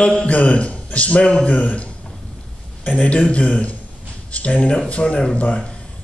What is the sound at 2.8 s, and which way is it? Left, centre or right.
Speech, left.